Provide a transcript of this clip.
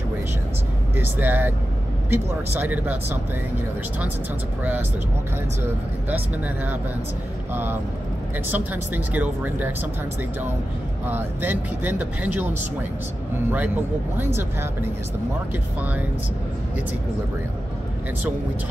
Situations is that people are excited about something, you know, there's tons and tons of press, there's all kinds of investment that happens, and sometimes things get over-indexed, sometimes they don't. Then the pendulum swings, right? But what winds up happening is the market finds its equilibrium. And so when we talk